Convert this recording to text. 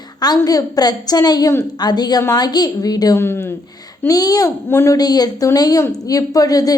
அங்கு பிரச்சனையும் அதிகமாகி விடும். நீயும் உன்னுடைய துணையும் இப்பொழுது.